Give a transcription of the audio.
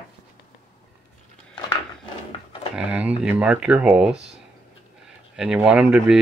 And you mark your holes, and you want them to be